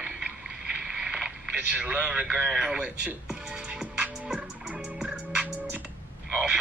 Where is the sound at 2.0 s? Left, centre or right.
Right.